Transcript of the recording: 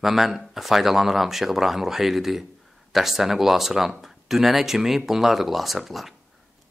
Və mən faydalanıram, Şeyx İbrahim Ruheylidir, dərslərinə qulaq asıram. Dünənə kimi bunlar da qulaq asırdılar.